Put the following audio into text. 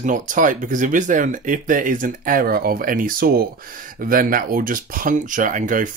Not tight, because if there is an error of any sort, then that will just puncture and go.